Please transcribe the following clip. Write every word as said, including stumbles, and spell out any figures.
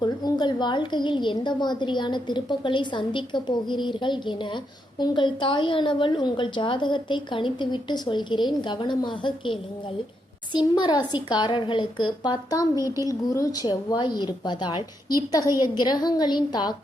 உங்கள் வாழ்க்கையில் எந்த மாதிரியான திருப்பங்களை சந்திக்கப் போகிறீர்கள் என உங்கள் தாயானவள் உங்கள் ஜாதகத்தை கணித்துவிட்டு சொல்கிறேன், கவனமாக கேளுங்கள். சிம்ம ராசிக்காரர்களுக்கு பத்தாம் வீட்டில் குரு செவ்வாய் இருப்பதால் இத்தகைய கிரகங்களின் தாக்கம்.